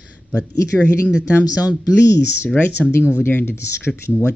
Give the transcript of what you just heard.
But if you're hitting the thumbs down, please write something over there in the description what